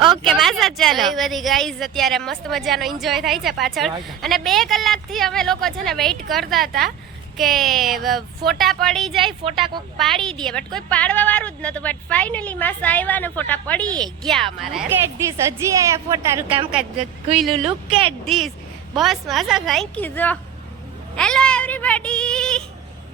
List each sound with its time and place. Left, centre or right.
0.2 s a woman's voice: centre
9.2 s a woman's voice: right
10.0 s a woman's voice: centre
15.3 s a woman's voice: centre
17.3 s a woman's voice: centre